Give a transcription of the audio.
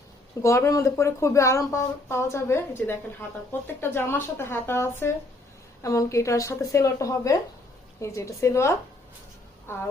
গরমের মধ্যে পরে খুবই আরাম পাওয়া যাবে। এই যে দেখেন হাতা, প্রত্যেকটা জামার সাথে হাতা আছে, এমনকি এটার সাথে সেলোয়ারটা হবে। এই যে এটা সেলোয়ার। আর